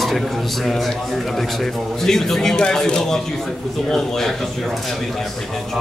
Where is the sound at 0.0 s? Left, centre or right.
Centre.